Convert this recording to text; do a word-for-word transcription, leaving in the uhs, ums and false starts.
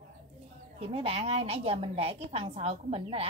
Thì mấy bạn ơi, nãy giờ mình để cái phần xoài của mình nó đã.